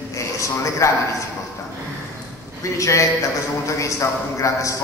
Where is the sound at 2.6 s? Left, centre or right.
Left.